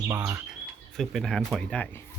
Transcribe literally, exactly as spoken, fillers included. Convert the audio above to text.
บาร์ซึ่งเป็นอาหารหอยได้